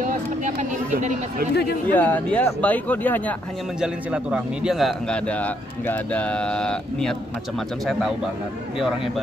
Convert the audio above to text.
Seperti apa nih mungkin dari Mas? Iya, dia baik kok, dia hanya menjalin silaturahmi, dia nggak ada niat macam-macam, saya tahu banget. Dia orangnya baik.